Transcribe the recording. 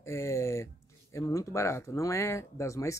É muito barato. Não é das mais